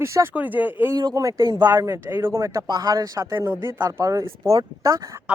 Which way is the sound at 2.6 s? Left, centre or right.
Right.